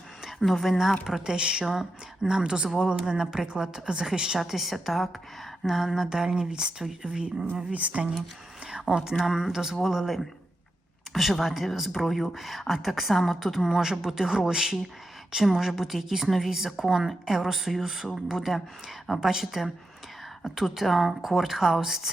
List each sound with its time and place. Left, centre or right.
0.3 s speech: centre
1.2 s speech: right
1.6 s a woman's voice: centre
2.2 s a woman's voice: centre
4.4 s a woman's voice: centre
6.8 s speech: centre
7.7 s speech: right
8.9 s a woman's voice: centre
13.7 s a woman's voice: centre
20.7 s a woman's voice: centre